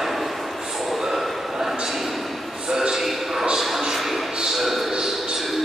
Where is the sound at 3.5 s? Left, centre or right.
Centre.